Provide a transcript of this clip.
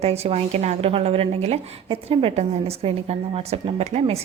തയ്ച്ച് വാങ്ങിക്കാൻ ആഗ്രഹമുള്ളവരുണ്ടെങ്കിൽ എത്രയും പെട്ടെന്ന് തന്നെ സ്ക്രീനിൽ കാണുന്ന വാട്സപ്പ് നമ്പറിൽ മെസ്സേജ്.